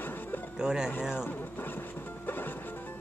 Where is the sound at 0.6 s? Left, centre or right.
Centre.